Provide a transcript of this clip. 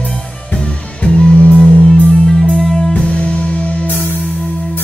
(no speech)